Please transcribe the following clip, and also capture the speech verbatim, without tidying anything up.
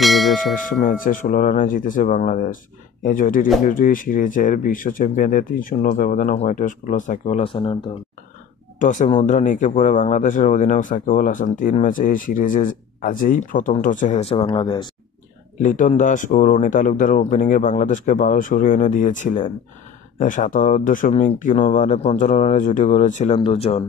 সিরিজের শেষ ম্যাচে ষোলো রানে জিতেছে বাংলাদেশ। এই জয়টি টি-টোয়েন্টি সিরিজের বিশ্ব চ্যাম্পিয়নদের তিন শূন্য ব্যবধানে হোয়াইটওয়াশ করল সাকিব আল হাসানের দল। টসে মুদ্রা নিক্ষেপ করে বাংলাদেশের অধিনায়ক সাকিব আল হাসান। তিন ম্যাচে এই সিরিজে আজই প্রথম টসে হেরেছে বাংলাদেশ। লিটন দাস ও রনি তালুকদারের ওপেনিংয়ে বাংলাদেশকে ভালো শুরু এনে দিয়েছিলেন। সাতাশ দশমিক তিন ওভারে পঞ্চান্ন রানের জুটি গড়েছিলেন দুজন।